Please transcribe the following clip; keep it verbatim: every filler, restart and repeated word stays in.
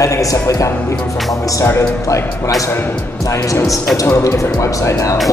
I think it's definitely come even from when we started. Like when I started nine years ago, it's a totally different website now.